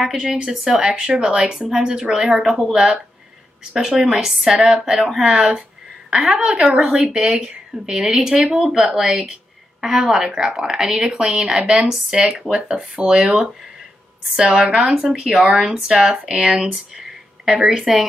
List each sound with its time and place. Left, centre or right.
0.2 s speech: centre
6.0 s speech: centre
11.7 s speech: centre
12.1 s speech: centre